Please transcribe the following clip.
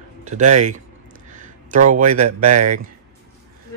Today, throw away that bag.